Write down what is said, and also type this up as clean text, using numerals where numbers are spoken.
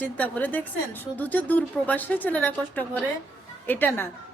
চিন্তা করে দেখছেন, শুধু যে দূর প্রবাসে ছেলেরা কষ্ট করে এটা না।